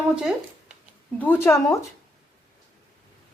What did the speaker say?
চামচে 2 চামচ।